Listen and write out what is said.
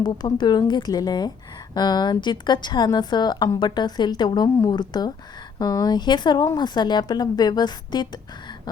पण पिळून घेतलेलं आहे. जितकं छान असं आंबट असेल तेवढं मुरतं. हे सर्व मसाले आपल्याला व्यवस्थित.